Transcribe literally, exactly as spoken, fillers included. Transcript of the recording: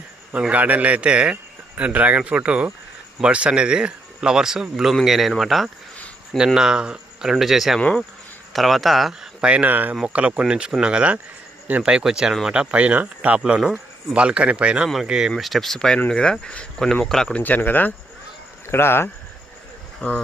మన గార్డెన్లో అయితే dragon fruit buds అనేది ఫ్లవర్స్ బ్లూమింగ్ అయినాయి అనమాట. నిన్న రెండు చేసాము. తర్వాత పైన మొక్కలు కొన్ని ఉంచుకున్నాం కదా, నేను పైకి వచ్చాను అనమాట. పైన టాప్లోను బాల్కనీ పైన మనకి స్టెప్స్ పైన ఉంది కదా, కొన్ని మొక్కలు అక్కడ ఉంచాను కదా. ఇక్కడ.